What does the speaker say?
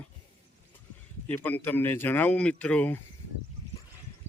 એ પણ તમને જણાવું મિત્રો.